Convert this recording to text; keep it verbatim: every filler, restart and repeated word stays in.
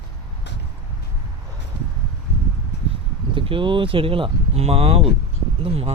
എന്തൊക്കെയോ ചെടികളാ. മാവ്, ഇത്.